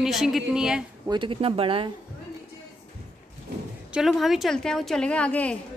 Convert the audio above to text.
Finishing कितनी है, वही तो कितना बड़ा है। चलो भाभी चलते हैं, वो चले गए आगे।